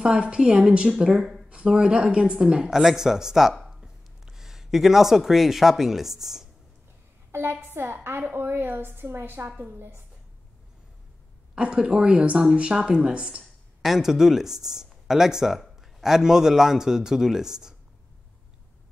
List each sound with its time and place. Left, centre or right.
0.0 s speech: centre
7.2 s a sound: right
7.6 s a woman's voice: right
11.5 s speech: centre
13.4 s speech: centre